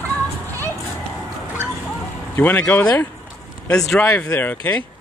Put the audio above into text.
You want to go there? Let's drive there, okay?